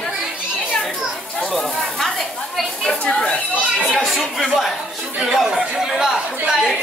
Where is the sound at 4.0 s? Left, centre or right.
Centre.